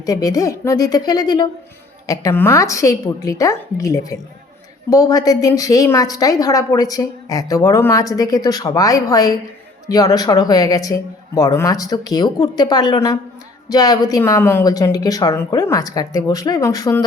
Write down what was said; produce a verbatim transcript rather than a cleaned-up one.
বেঁধে নদীতে ফেলে দিল। একটা মাছ সেই পুঁটলিটা গিলে ফেলল। বৌভাতের দিন সেই মাছটাই ধরা পড়েছে। এত বড় মাছ দেখে তো সবাই ভয়ে জড়সড় হয়ে গেছে। বড় মাছ তো কেউ কুটতে পারল না। জয়াবতী মা মঙ্গলচণ্ডীকে স্মরণ করে মাছ কাটতে বসলো এবং সুন্দর।